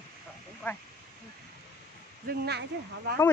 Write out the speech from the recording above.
Cũng quay. Dừng lại chứ hả bác? Không.